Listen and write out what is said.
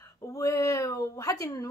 وغادي.